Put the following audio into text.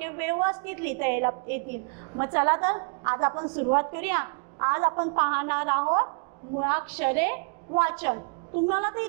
व्यवस्थित लिहिता यायला येतील. मग चला तर आज आपण सुरुवात करूया. आज आपण पाहणार आहोत मुळाक्षरे वाचन. तुम्हाला तर.